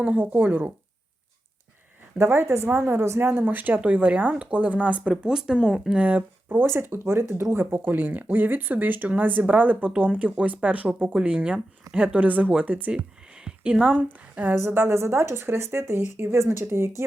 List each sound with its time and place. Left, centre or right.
0.0 s speech: right
2.1 s speech: right
3.2 s speech: right
5.2 s speech: centre
5.9 s speech: right
6.7 s speech: right
7.9 s speech: right
13.4 s a sound: centre
14.5 s speech: right